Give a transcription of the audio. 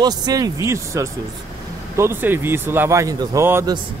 O serviço, senhoras e senhores. Todo o serviço, lavagem das rodas.